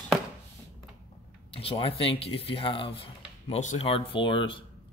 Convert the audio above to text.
So I think if you have mostly hard floors,